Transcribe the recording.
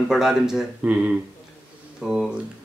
अनपढ़ आदमी छे। तो।